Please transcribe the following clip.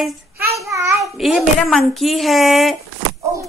ये मेरा मंकी है।